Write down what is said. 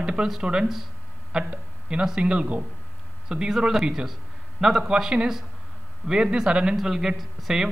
Multiple students at in a single go. So these are all the features. Now the question is where this attendance will get saved.